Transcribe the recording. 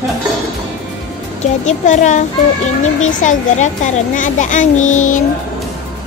Jadi perahu ini bisa gerak karena ada angin.